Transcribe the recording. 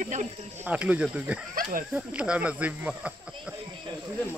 આટલું જ હતું કે તારા નસીબમાં.